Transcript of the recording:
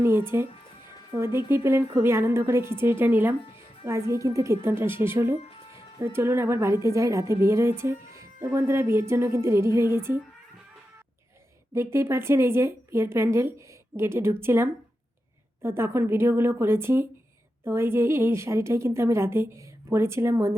নিয়েছে। তো দেখতেই পেলেন খুবই আনন্দ করে খিচুড়িটা নিলাম। তো আজকেই কিন্তু কীর্তনটা শেষ হলো। তো চলুন আবার বাড়িতে যাই, রাতে বিয়ে রয়েছে। তো বন্ধুরা বিয়ের জন্য কিন্তু রেডি হয়ে গেছি। দেখতেই পাচ্ছেন এই যে বিয়ের প্যান্ডেল, গেটে ঢুকছিলাম, তো তখন ভিডিওগুলো করেছি। তো এই যে এই শাড়িটাই কিন্তু আমি রাতে পরেছিলাম।